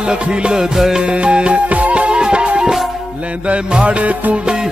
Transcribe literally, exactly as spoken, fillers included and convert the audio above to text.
खिलदे। लैंदा माड़े को भी।